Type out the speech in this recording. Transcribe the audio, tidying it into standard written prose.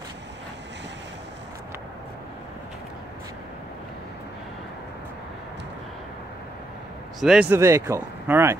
So there's the vehicle. All right.